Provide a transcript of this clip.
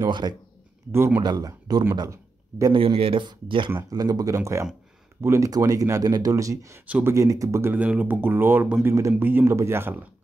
Wax rek dóor mu dal la, dóor mu dal. Benn yoon ngay def, jeex na, la nga bëgg da nga koy am. Bu la nit ki wanee ginnaaw dana dellu si. Soo bëggee nit ki bëgg la, dana la bëgg lool ba mbir mi dem ba yëm la ba jaaxal la.